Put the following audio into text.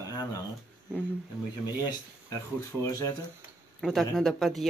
Aanhangen. Dan moet je hem eerst er goed voorzetten. Вот так надо подъехать.